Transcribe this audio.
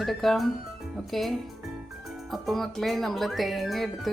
എടുക്കാം. ഓക്കെ, അപ്പോൾ മക്കളെ, നമ്മൾ തേങ്ങ എടുത്ത്.